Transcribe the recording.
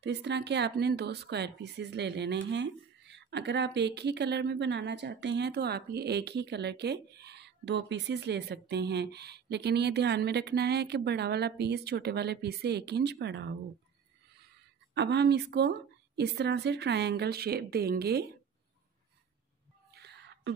तो इस तरह के आपने दो स्क्वायर पीसेस ले लेने हैं। अगर आप एक ही कलर में बनाना चाहते हैं तो आप ये एक ही कलर के दो पीसेस ले सकते हैं, लेकिन ये ध्यान में रखना है कि बड़ा वाला पीस छोटे वाले पीस से 1 इंच बड़ा हो। अब हम इसको इस तरह से ट्रायंगल शेप देंगे।